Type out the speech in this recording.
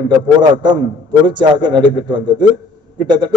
என்ற போராட்டம் தொடர்ச்சியாக நடைபெற்று வந்தது. கிட்டத்தட்ட